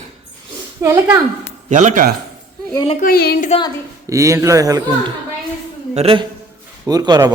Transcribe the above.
ఎలక. ఎలక? ఎలక ఏంటిదో అది. ఈ ఇంట్లో ఎలక ఏంటి? అరే ఊరుకోరా.